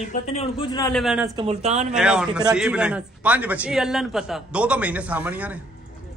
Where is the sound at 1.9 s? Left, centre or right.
Centre.